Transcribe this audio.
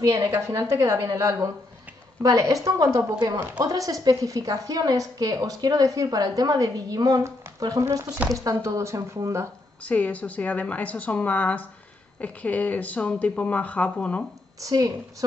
Bien, que al final te queda bien el álbum. Vale, esto en cuanto a Pokémon. Otras especificaciones que os quiero decir para el tema de Digimon, por ejemplo, estos sí que están todos en funda. Sí, eso sí, además, esos son más, es que son tipo más japo, ¿no? Sí, son